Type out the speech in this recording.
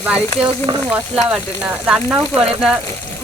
বাড়িতেও কিন্তু মশলা বাটে না, রান্নাও করে না।